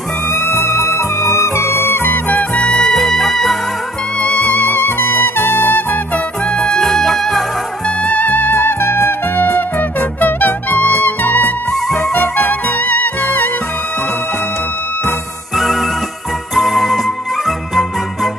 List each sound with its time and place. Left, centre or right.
0.3 s music: left
2.5 s music: centre
3.0 s music: centre
4.2 s music: left
6.1 s music: left
6.8 s music: centre
7.8 s music: left
8.8 s music: left
11.7 s music: centre
12.1 s music: left
15.5 s music: centre